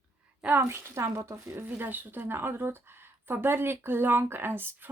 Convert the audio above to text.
Ja Wam przeczytam, bo to widać tutaj na odwrót. Faberlic Long and Strong.